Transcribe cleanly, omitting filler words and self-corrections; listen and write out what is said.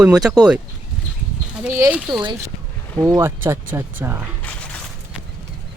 কই মোচা কই? আরে এই তো, এই। ও আচ্ছা আচ্ছা আচ্ছা।